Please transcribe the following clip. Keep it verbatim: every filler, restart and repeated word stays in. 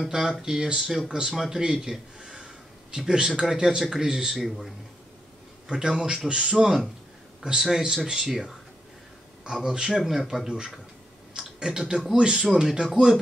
ВКонтакте есть ссылка, смотрите. Теперь сократятся кризисы и войны. Потому что сон касается всех. А волшебная подушка – это такой сон и такое.